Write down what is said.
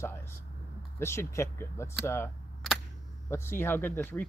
Size. This should kick good. Let's see how good this